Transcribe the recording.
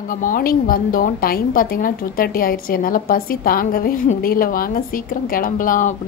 நாங்கள் மார்னிங் வந்தோம். டைம் பார்த்தீங்கன்னா 2:30 ஆயிடுச்சு. என்னால் பசி தாங்கவே முடியல. வாங்க சீக்கிரம் கிளம்பலாம்.